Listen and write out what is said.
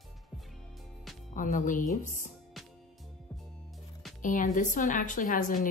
on the leaves. And this one actually has a